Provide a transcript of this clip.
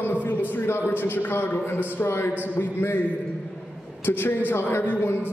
On the field of street outreach in Chicago and the strides we've made to change how everyone